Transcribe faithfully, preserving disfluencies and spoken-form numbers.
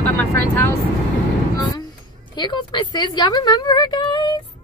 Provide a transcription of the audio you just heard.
By my friend's house. Um, here goes my sis. Y'all remember her, guys?